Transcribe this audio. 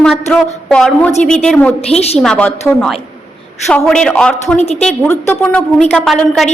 শুধুমাত্র কর্মজীবীদের মধ্যেই সীমাবদ্ধ নয়, শহরের অর্থনীতিতে গুরুত্বপূর্ণ ভূমিকা পালনকারী।